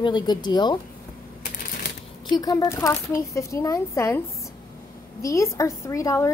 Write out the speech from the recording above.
Really good deal. Cucumber cost me 59 cents. These are $3.